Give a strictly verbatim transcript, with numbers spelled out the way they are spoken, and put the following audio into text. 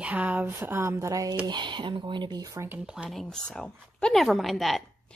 Have um, that I am going to be Franken planning, so, but never mind that.